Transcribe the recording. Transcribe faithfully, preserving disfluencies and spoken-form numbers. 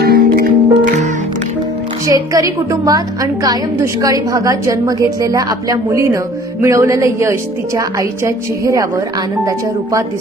शेतकरी कुटुंबात आणि कायम दुष्काळी भागात जन्म घेतलेल्या आपल्या मुलीनं मिळवलेलं यश तिच्या आईच्या चेहऱ्यावर आनंदाच्या रूपात.